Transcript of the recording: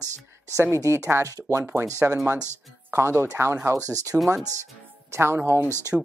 Semi-detached, 1.7 months. Condo townhouses, 2 months. Townhomes, 2.